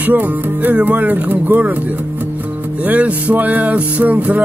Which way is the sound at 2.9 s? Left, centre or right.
Right.